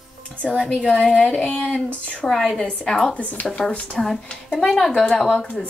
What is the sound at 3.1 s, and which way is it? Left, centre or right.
Speech, left.